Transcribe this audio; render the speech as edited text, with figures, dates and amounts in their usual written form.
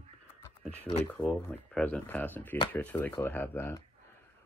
Which is really cool, like present, past, and future. It's really cool to have that.